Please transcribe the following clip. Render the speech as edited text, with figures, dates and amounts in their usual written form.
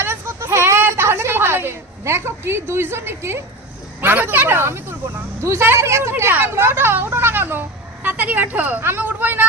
হ্যাঁ, তাহলে তো ভালোই। দেখো কি দুইজনে কি। কেন? আমি তুলবো না। দুজনে এত টাকা। ওঠো, ওঠো না কেন? তাড়াতাড়ি ওঠো। আমি উঠবোই না।